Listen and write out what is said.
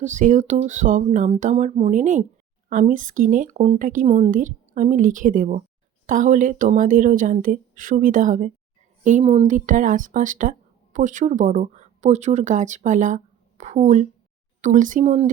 তো সেহেতু সব নাম তো আমার মনে নেই, আমি স্ক্রিনে কোনটা কী মন্দির আমি লিখে দেব, তাহলে তোমাদেরও জানতে সুবিধা হবে। এই মন্দিরটার আশপাশটা প্রচুর বড়, প্রচুর গাছপালা, ফুল, তুলসী মন্দির।